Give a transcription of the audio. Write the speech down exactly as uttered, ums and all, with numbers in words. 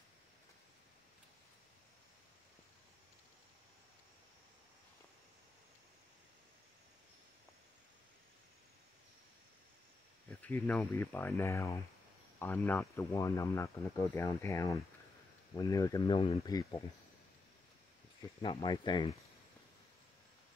If you know me by now, I'm not the one, I'm not gonna go downtown when there's a million people. It's just not my thing.